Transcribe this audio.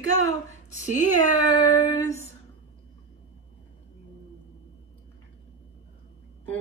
Go. Cheers.